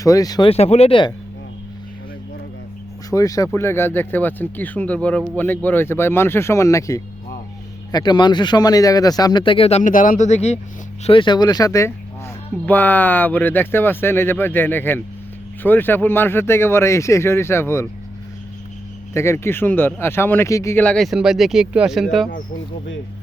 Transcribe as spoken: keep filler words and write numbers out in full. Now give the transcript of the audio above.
সরিষা ফুল এটা? সরিষা ফুলের গাছ দেখতে পাচ্ছেন কি সুন্দর বড়, অনেক বড় হয়েছে ভাই, মানুষের সমান নাকি? একটা মানুষের সমানই দেখা যাচ্ছে। আপনি থেকে আপনি দাঁড়ান তো দেখি সরিষা ফুলের সাথে। বাবরে দেখতে পাচ্ছেন, এই যে দেখেন সরিষা ফুল মানুষের থেকে বড়, এই সেই সরিষা ফুল দেখেন কি সুন্দর। আর সামনে কি কি লাগাইছেন ভাই দেখি একটু আসেন তো। ফুলকপি।